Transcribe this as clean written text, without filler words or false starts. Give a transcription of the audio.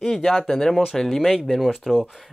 Y ya tendremos el IMEI de nuestro